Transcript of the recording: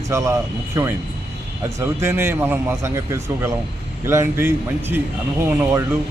చాలా ముఖ్యమైనది. అది చదివితేనే మనం మన సంగతి తెలుసుకోగలం. ఇలాంటి మంచి అనుభవం ఉన్నవాళ్ళు.